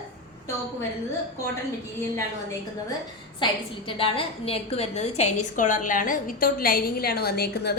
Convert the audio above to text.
Top വരുന്നത് cotton മെറ്റീരിയലിലാണ് വന്നേക്കുന്നത്. Side slitted ആണ്. നെക്ക് വരുന്നത് ചൈനീസ് കോളറിലാണ്. വിത്തൗട്ട് ലൈനിങ്ങിലാണ് വന്നേക്കുന്നത്.